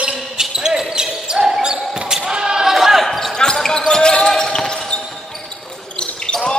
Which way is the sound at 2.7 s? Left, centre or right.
Centre.